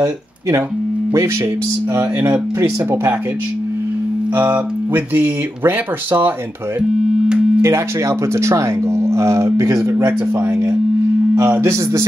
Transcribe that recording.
you know, wave shapes in a pretty simple package. With the ramp or saw input, it actually outputs a triangle because of it rectifying it. This is the